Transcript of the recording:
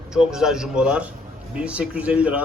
Çok güzel jumbolar. 1850 lira.